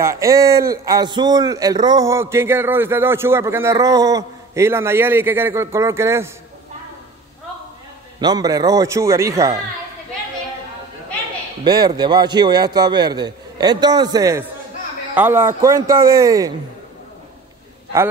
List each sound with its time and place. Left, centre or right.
0.0 s a man's voice: centre
8.2 s a man's voice: centre
11.6 s a man's voice: centre